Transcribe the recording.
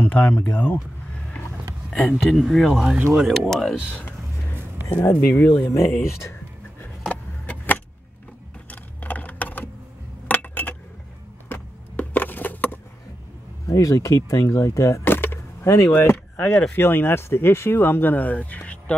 Time ago and didn't realize what it was, and I'd be really amazed. I usually keep things like that. Anyway, I got a feeling that's the issue. I'm gonna start.